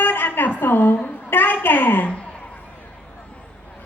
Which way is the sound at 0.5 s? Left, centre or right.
Left.